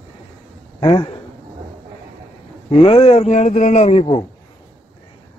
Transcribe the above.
നിങ്ങൾ ഇറങ്ങിയാൽ ഇതിലുണ്ട് ഇറങ്ങിപ്പോവും.